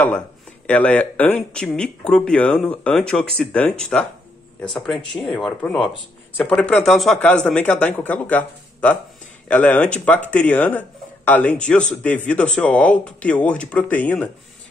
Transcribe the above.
Ela é antimicrobiano, antioxidante, tá? Essa plantinha aí, ora-pro-nóbis. Você pode plantar na sua casa também, que ela dá em qualquer lugar, tá? Ela é antibacteriana. Além disso, devido ao seu alto teor de proteína,